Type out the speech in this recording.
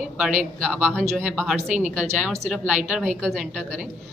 बड़े वाहन जो है बाहर से ही निकल जाएं और सिर्फ lighter vehicles enter करें।